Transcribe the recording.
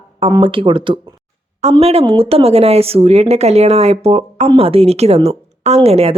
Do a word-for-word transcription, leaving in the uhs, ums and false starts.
അമ്മയ്ക്ക് കൊടുത്തു. അമ്മയുടെ മൂത്ത മകനായ സൂര്യന്റെ കല്യാണമായപ്പോൾ അമ്മ അത് എനിക്ക് തന്നു. അങ്ങനെ അത്.